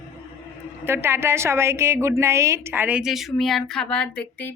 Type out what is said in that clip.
তো টাটা সবাইকে, good night. আর এই যে সুমিয়ার খাবার দেখতেই।